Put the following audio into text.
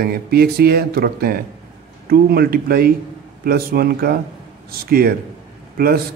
P x ही है तो रखते हैं 2 मल्टीप्लाई प्लस 1 का स्क्वायर प्लस।